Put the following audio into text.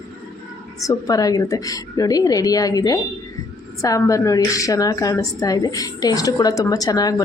ಸೂಪರಾಗಿರುತ್ತೆ. ನೋಡಿ, ರೆಡಿಯಾಗಿದೆ ಸಾಂಬಾರು. ನೋಡಿ, ಎಷ್ಟು ಚೆನ್ನಾಗಿ ಕಾಣಿಸ್ತಾ ಇದೆ. ಟೇಸ್ಟು ಕೂಡ ತುಂಬ ಚೆನ್ನಾಗಿ.